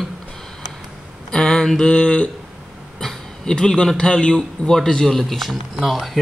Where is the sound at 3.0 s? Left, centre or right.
Centre.